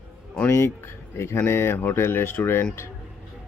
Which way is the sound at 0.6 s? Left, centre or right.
Left.